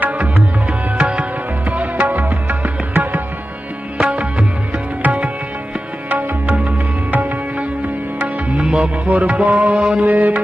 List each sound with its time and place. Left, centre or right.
0.2 s music: right
1.7 s music: right
4.0 s music: right
6.4 s music: right
8.6 s music: right
9.0 s music: right
10.0 s music: right